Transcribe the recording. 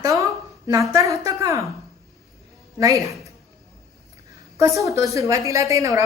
नातं राहतं का? नाही राहत. कसं होतं, सुरुवातीला ते नवरा